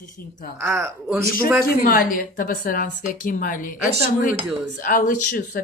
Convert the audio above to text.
Хинкал. А он же бывает... Ещё кемали, табасаранская кемали. А из чего его делают? Это мы с алычу.